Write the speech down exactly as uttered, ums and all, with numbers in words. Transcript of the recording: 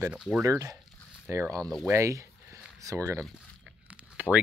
Been ordered. They are on the way. So we're gonna break.